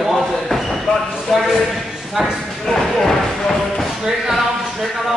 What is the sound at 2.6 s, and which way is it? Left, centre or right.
Speech, centre.